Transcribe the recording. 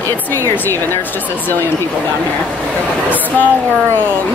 It's New Year's Eve and there's just a zillion people down here. Small world.